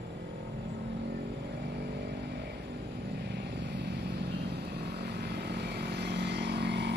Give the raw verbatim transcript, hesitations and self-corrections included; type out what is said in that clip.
(no speech)